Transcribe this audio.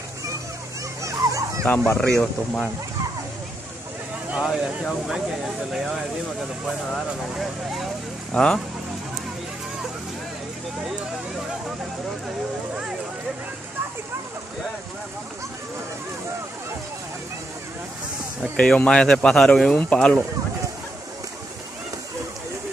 Están barridos estos manes. Ay, hacía un mes que se le lleva encima que no puede nadar a lo mejor. ¿Ah? Aquellos manes se pasaron en un palo.